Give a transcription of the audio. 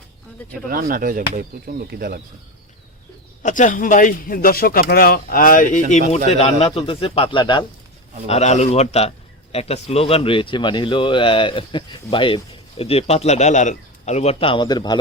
আমাদের ছোট রান্নাটা হয়ে যাক ভাই, প্রচন্ড খিদা লাগছে। আচ্ছা ভাই, দর্শক আপনারা এই মুহূর্তে রান্না চলতেছে পাতলা ডাল আর আলুর ভর্তা। একটা স্লোগান রয়েছে, মানে হলো ভাইয়ের যে পাতলা ডাল আর আলু ভর্তা আমাদের ভালো।